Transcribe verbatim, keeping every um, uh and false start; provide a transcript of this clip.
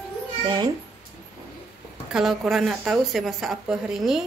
Then kalau korang nak tahu saya masak apa hari ni.